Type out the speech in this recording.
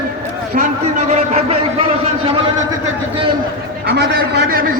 শান্তিনগরে থাকবে ইকবাল হোসেন শ্যামলের নেতৃত্বে একটি টিম। আমাদের পার্টি অফিস।